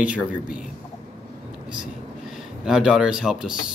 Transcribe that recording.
Nature of your being, you see. And our daughter has helped us.